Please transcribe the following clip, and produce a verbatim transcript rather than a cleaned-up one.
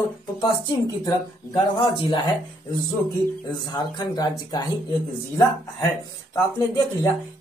पश्चिम की तरफ गढ़वा जिला है, जो कि झारखंड राज्य का ही एक जिला है। तो आपने देख लिया।